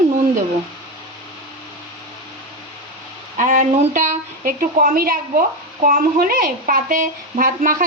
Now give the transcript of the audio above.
নুন দেবো। আর নুনটা একটু কমই রাখবো, কম হলে পাতে ভাত মাখা।